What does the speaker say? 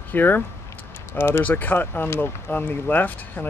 Here, there's a cut on the left, and